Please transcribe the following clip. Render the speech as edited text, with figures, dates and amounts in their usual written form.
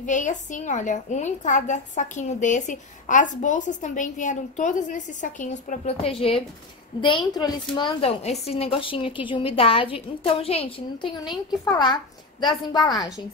Veio assim, olha, um em cada saquinho desse. As bolsas também vieram todas nesses saquinhos pra proteger. Dentro eles mandam esse negocinho aqui de umidade. Então, gente, não tenho nem o que falar das embalagens.